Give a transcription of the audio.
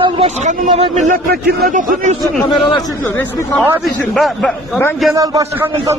Başkanına ve milletvekiline dokunuyorsunuz. Kameralar çekiyor. Resmi kamera. Abicim ben genel başkanımdan.